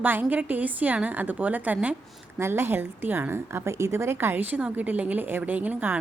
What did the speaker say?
ഭയങ്കര ടേസ്റ്റിയാണ്, അതുപോലെ തന്നെ നല്ല ഹെൽത്തിയാണ്. അപ്പോൾ ഇതുവരെ കഴിച്ച് നോക്കിയിട്ടില്ലെങ്കിൽ എവിടെയെങ്കിലും.